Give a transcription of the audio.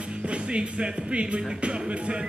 Proceeds at speed with the cup.